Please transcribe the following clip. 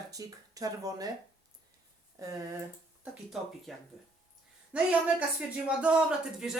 Czerwony, taki topik jakby. No i Amelka stwierdziła, dobra, te dwie